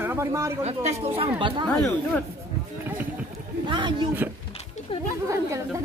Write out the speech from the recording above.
Mari-mari kok tes kok sambat. Ayo, cepet. Ayo.